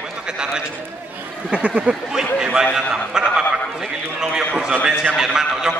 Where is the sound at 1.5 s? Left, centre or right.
Right.